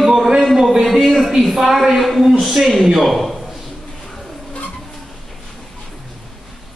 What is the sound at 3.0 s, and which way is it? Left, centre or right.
Speech, centre.